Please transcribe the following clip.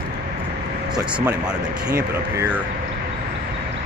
Looks like somebody might have been camping up here.